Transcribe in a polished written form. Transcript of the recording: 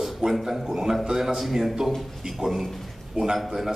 Cuentan con un acta de nacimiento y con un acta de nacimiento.